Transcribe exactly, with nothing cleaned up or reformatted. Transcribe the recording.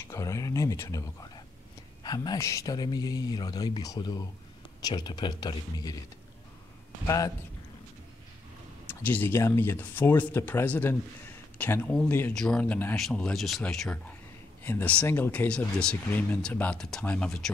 کارهایی رو نمی‌تونه بکنه. همش داره می‌گه این ایرادای بیخود و چرت و پرت دارید می‌گیرید. بعد چیز دیگه هم می‌گه: Fourth, the president can only adjourn the national legislature in the single case of disagreement about the time of adjournment.